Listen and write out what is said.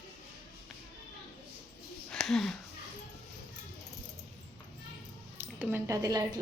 एक मिनिट आधी लाईट.